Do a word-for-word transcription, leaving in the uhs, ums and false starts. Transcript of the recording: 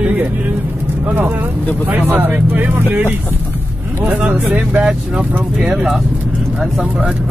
No, no. Five or five, five or ladies. That's the same batch, you know, from Kerala and some.